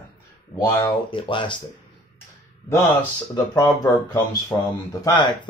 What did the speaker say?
while it lasted. Thus, the proverb comes from the fact